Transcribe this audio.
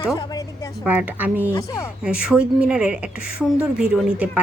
But আমি শহীদ মিনারের একটা সুন্দর ভিডিও নিতে।